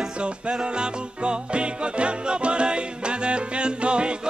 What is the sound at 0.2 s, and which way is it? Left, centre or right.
Music, right.